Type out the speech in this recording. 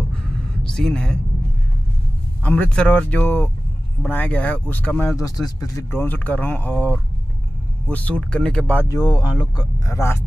Scene है, अमृत सरोवर जो बनाया गया है उसका मैं दोस्तों specially drone shoot कर रहा हूँ। और उस शूट करने के बाद जो हम लोग रास्ता।